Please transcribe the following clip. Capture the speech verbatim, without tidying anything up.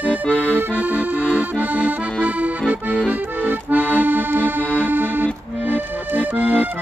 (no speech)